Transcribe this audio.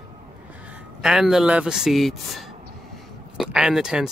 And the leather seats. And the 10